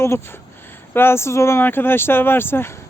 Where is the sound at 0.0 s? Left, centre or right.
Left.